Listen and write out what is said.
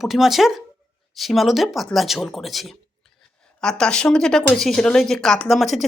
পুঁটি মাছের শিমালু দিয়ে পাতলা ঝোল করেছি। আর তার সঙ্গে যেটা করেছি সেটা হলো এই যে কাতলা মাছের যে